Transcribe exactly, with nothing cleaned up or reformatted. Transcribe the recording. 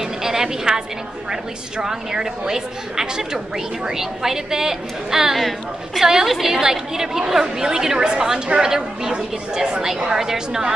And Evie has an incredibly strong narrative voice. I actually have to rein her in quite a bit. Um, so I always knew, like, either people are really gonna respond to her or they're really gonna dislike her. There's not